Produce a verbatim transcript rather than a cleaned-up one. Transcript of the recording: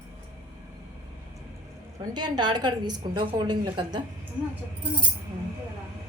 Twenty అంటే ఆడికాడికి తీసుకుంటావు, ఫోల్డింగ్లో కదా? చెప్తున్నా, అంతే కదా.